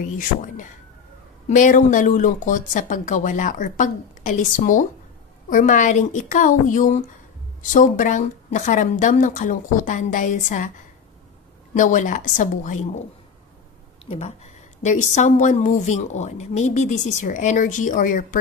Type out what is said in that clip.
Merong nalulungkot sa pagkawala or pag-alis mo, or maaaring ikaw yung sobrang nakaramdam ng kalungkutan dahil sa nawala sa buhay mo. Diba? There is someone moving on. Maybe this is your energy or your